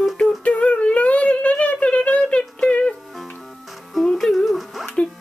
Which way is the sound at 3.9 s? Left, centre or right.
Centre.